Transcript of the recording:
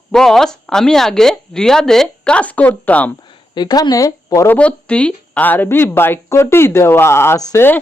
বস, আমি আগে রিয়াদে কাজ করতাম। এখানে পরবর্তী আরবি বাক্যটি দেওয়া আছে।